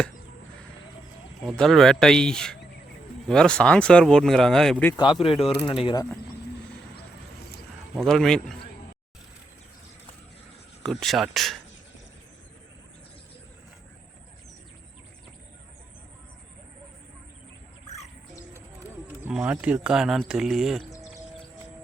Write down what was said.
முதல் வேட்டை. வேறு சாங்ஸ் வேறு போட்டுனுக்குறாங்க, எப்படி காப்பிரைட் வரும்னு நினைக்கிறேன். முதல் மீன், குட் ஷாட். மாட்டிருக்கா என்னன்னு தெரியலையே.